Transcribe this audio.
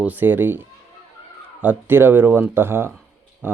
ಸೇರಿ ಹತ್ತಿರವಿರುವಂತಹ.